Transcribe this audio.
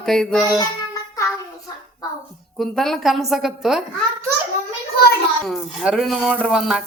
ಕೈದು ಕುಂತಲ್ಲ ಕಾಲು ಸಾಕತ್ತು. ಅರ್ವಿನು ನೋಡ್ರಿ, ಒಂದ್ 4.